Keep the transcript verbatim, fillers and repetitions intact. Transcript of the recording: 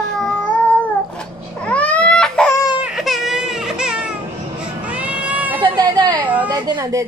Asan dede? O, dede na, dede.